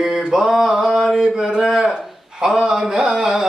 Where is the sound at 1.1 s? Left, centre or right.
Centre.